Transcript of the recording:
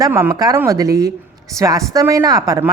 మమకారం వదిలి శాశ్వతమైన ఆ.